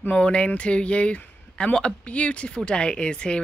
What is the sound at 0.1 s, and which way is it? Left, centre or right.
Speech, left.